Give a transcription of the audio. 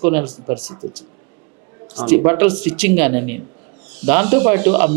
కొనాల్సిన పరిస్థితి వచ్చింది. బట్టలు స్టిచ్చింగ్ కానీ నేను దాంతోపాటు ఆ.